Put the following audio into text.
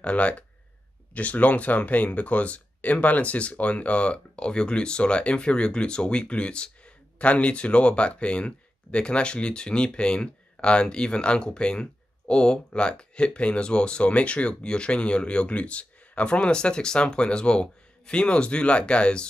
and like just long-term pain, because imbalances on of your glutes, so like inferior glutes or weak glutes, can lead to lower back pain. They can actually lead to knee pain and even ankle pain or like hip pain as well. So make sure you're training your glutes. And from an aesthetic standpoint as well, females do like guys.